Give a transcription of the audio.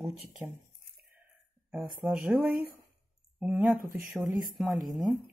Жгутики. Сложила их. У меня тут еще лист малины.